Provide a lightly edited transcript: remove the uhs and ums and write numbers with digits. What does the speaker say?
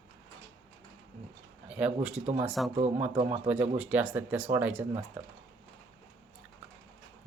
ह्या गोष्टी तुम्हाला सांगतो, महत्त्वाच्या गोष्टी असतात त्या सोडायच्याच नसतात.